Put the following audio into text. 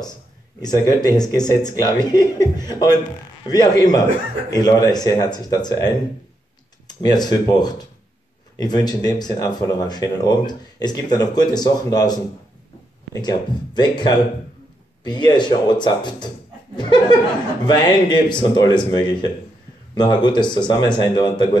Ist ein göttliches Gesetz, glaube ich. Und wie auch immer, ich lade euch sehr herzlich dazu ein. Mir hat's viel gebracht. Ich wünsche in dem Sinn einfach noch einen schönen Abend. Es gibt da noch gute Sachen draußen. Ich glaub, Weckerl, Bier ist schon angezapft. Wein gibt's und alles Mögliche. Noch ein gutes Zusammensein da und ein gutes